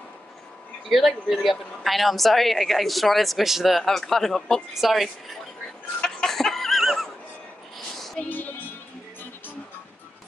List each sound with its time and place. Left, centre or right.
0.8 s a woman's voice: centre
4.7 s a woman's voice: centre
5.9 s a sound: centre
8.3 s music: left